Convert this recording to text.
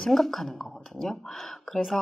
생각하는 거거든요. 그래서.